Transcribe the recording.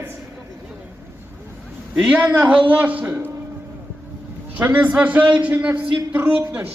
І я наголошую, що, незважаючи на всі труднощі,